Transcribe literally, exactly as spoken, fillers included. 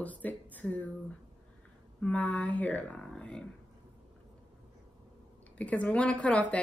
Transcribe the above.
Stick to my hairline because we want to cut off that.